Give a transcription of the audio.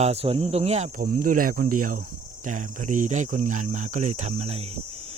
สวนตรงเนี้ยผมดูแลคนเดียว แต่พอดีได้คนงานมาก็เลยทำอะไร